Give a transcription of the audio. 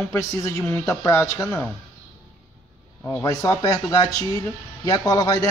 Não precisa de muita prática não. Ó, vai só aperta o gatilho e a cola vai